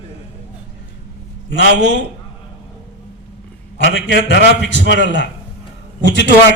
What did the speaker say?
ನಾವು ಅದಕ್ಕೆ ದರ ಫಿಕ್ಸ್ ಮಾಡಲ್ಲ, ಉಚಿತವಾಗಿ.